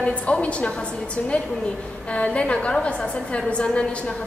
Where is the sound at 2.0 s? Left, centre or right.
Left.